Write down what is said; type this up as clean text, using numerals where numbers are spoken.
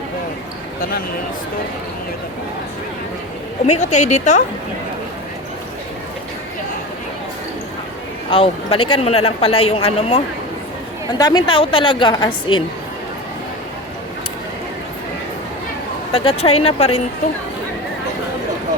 Tanan ng store. Umikot kayo dito? Oh, balikan mo na lang pala yung ano mo. Ang daming tao talaga, as in. Taga China pa rin to.